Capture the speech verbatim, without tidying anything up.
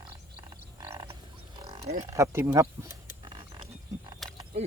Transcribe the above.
ทับทิมครับ